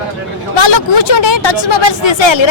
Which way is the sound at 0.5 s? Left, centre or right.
Left.